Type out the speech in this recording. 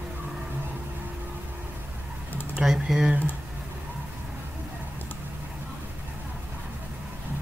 Type here.